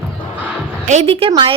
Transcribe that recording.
এইদিকে মায়ের।